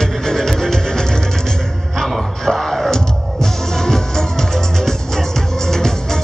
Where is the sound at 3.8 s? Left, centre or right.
Centre.